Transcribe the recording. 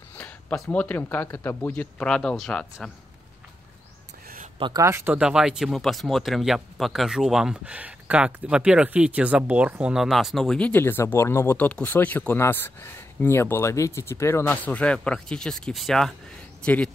Посмотрим, как это будет продолжаться. Пока что давайте мы посмотрим, я покажу вам, как... Во-первых, видите, забор он у нас, ну вы видели забор, но вот тот кусочек у нас не было. Видите, теперь у нас уже практически вся территория.